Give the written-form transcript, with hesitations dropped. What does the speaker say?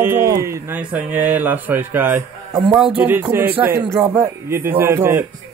Nice one, yeah, last race guy. And well done coming second, Robert. You deserved it.